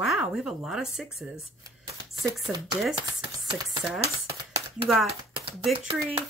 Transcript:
Wow, we have a lot of sixes. Six of discs, success. You got victory.